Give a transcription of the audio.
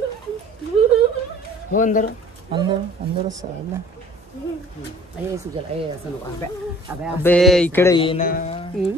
हो अंदर. अंदर अंदर వస్తారా? अये सुजल, अये असं नको. अबे अबे. अबे, इकडे ये ना.